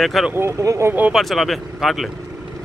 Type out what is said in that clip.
एखर ओ पार चलाबे, काट ले।